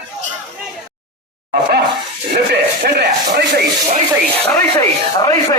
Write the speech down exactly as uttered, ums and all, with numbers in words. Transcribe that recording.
அப்பா, left, centre, right side, right side, right side, right side.